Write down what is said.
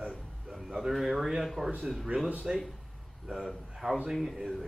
Another area, of course, is real estate. The housing is